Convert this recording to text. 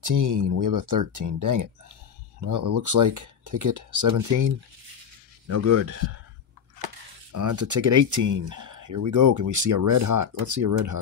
We have a 13. Dang it. Well, it looks like ticket 17. No good. On to ticket 18. Here we go. Can we see a red hot? Let's see a red hot.